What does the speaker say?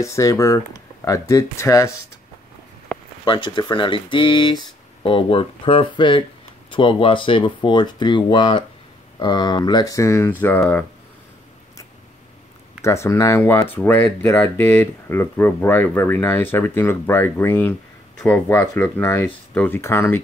Lightsaber. I did test a bunch of different LEDs. All worked perfect. 12 watt Saberforge, 3 watt Lexin's, got some 9 watts red that I did. It looked real bright, very nice. Everything looked bright green. 12 watts looked nice. Those economy